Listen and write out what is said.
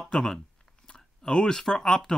Optimum. O is for optimum.